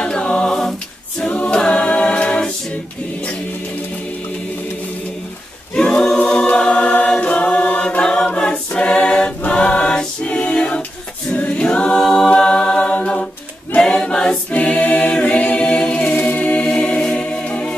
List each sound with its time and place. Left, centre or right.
0.0 s a capella: centre
1.3 s a capella: left
5.8 s choir: centre
11.3 s a capella: left
11.6 s a capella: centre
16.0 s music: left